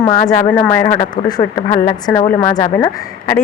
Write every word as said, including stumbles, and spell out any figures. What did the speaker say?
মা যাবে না, মায়ের হঠাৎ করে শরীরটা ভালো লাগছে না বলে মা যাবে না। আর।